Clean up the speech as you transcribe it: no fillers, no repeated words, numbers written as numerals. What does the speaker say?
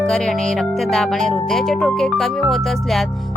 चक्कर येणे, रक्तदाब आणि हृदयाचे ठोके कमी होत असल्यास.